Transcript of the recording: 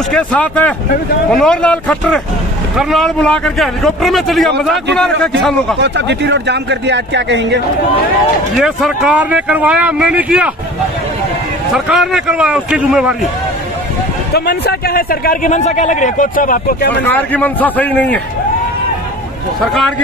उसके साथ है मनोहर लाल खट्टर करनाल बुला करके हेलीकॉप्टर में चली गया, मजाक बना रखा किसानों का। कोच साहब, जीटी रोड जाम कर दिया, आज क्या कहेंगे? ये सरकार ने करवाया, हमने नहीं किया, सरकार ने करवाया, उसकी जिम्मेवारी। तो मंशा क्या है सरकार की, मंशा क्या लग रही है कोच साहब आपको? क्या सरकार की मंशा सही नहीं है, सरकार की।